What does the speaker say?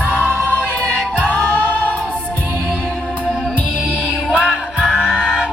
Moje gąski, miła.